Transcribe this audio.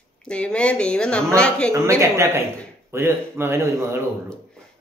ദൈവമേ, ദൈവം നമ്മളെയൊക്കെ അമ്മയ്ക്ക് അറ്റാക്കായി. ഒരു മകനും ഒരു മകളും ഉള്ളൂ.